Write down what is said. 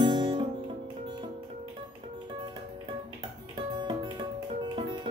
(no speech)